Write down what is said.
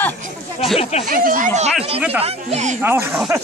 Espera, espera, espera, espera. Mal, sujeta. Ahora, ahora.